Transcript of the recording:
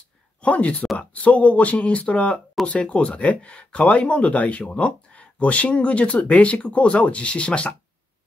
本日は総合護身インストラ養成講座で河合モンド代表の護身技術ベーシック講座を実施しました。